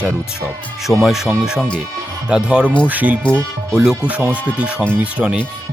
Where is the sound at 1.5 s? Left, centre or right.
Centre.